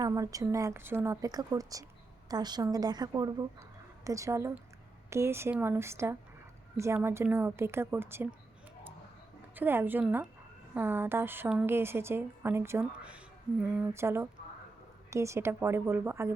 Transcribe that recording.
আমার জন্য একজন অপেক্ষা করছে, তার সঙ্গে দেখা করব। তো চলো, কে সে মানুষটা যে আমার জন্য অপেক্ষা করছে? শুধু একজন না, তার সঙ্গে এসেছে অনেকজন। চলো, কে সেটা পরে বলবো, আগে।